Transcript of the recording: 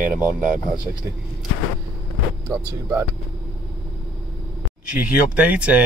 And I'm on £9.60. Not too bad. Cheeky update.